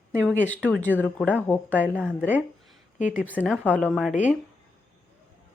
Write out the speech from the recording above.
ನಿಮಗೆ ಎಷ್ಟು ಉಜ್ಜಿದ್ರೂ ಕೂಡ ಹೋಗ್ತಾ ಇಲ್ಲ ಅಂದರೆ ಈ ಟಿಪ್ಸನ್ನ ಫಾಲೋ ಮಾಡಿ.